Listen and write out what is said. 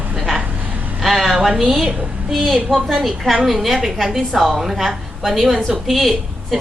นะคะ วันนี้ที่พบท่านอีกครั้งหนึ่งเนี่ยเป็นครั้งที่สองนะคะ วันนี้วันศุกร์ที่